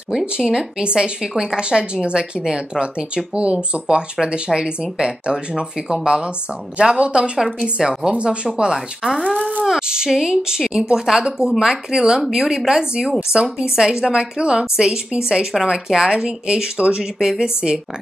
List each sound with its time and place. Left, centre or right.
0.1 s speech: centre
8.1 s a woman's voice: right; by 11.6 s centre
11.6 s speech: centre